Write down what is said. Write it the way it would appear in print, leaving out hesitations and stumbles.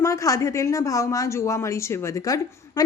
ખાદ્ય તેલના ભાવમાં જોવા મળી છે વધઘટ.